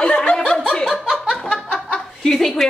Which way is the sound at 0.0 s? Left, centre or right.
Left.